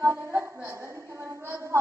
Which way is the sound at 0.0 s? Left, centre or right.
Right.